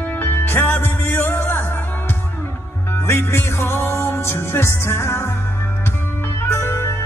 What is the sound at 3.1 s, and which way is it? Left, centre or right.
Music, left.